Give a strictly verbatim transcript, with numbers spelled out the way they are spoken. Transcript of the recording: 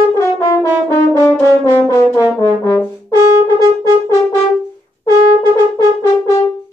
(no speech)